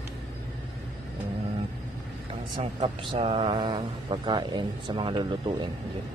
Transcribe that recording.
Yung pangsangkap sa pagkain, sa mga lulutuin. Yun.